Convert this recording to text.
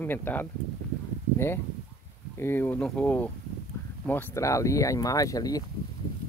Pavimentado, né? Eu não vou mostrar ali a imagem ali.